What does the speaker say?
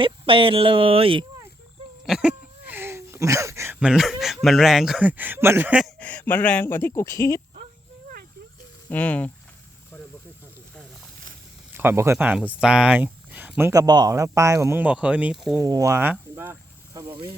ไม่เป็นเลย มันแรงกว่าที่กูคิด ข้อยบ่เคยผ่านผู้ชาย มึงก็บอกแล้วไปว่ามึงบ่เคยมีผัว เห็นป่ะ เขาบอกมี